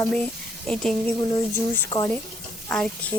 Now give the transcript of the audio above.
এই টেংরিগুলো জুস করে আর খেয়ে।